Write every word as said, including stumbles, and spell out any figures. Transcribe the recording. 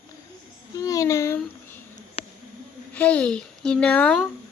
นี่ไงน้ำ Hey, you know.